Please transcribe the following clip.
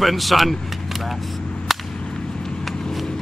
Son.